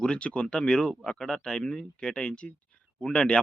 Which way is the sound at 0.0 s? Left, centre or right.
Left.